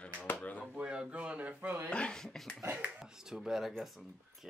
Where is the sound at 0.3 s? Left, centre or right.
Left.